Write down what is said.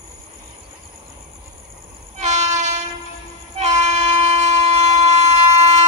(no speech)